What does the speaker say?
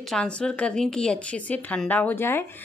Transfer कर रही हूँ कि ये अच्छे से ठंडा हो जाए।